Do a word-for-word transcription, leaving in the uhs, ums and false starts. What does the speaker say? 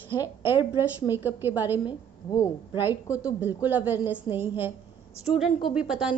है air brush makeup के बारे में। वो ब्राइड को तो बिल्कुल अवेयरनेस नहीं है, स्टूडेंट को भी पता।